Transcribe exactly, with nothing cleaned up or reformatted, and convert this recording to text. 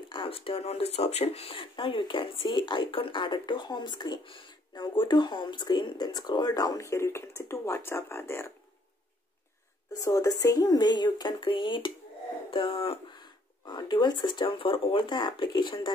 Apps. Turn on this option. Now you can see icon added to home screen. Now go to home screen, then scroll down. Here you can see two WhatsApp are there. So the same way you can create the uh, dual system for all the application that.